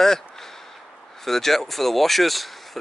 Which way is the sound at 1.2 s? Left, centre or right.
Centre.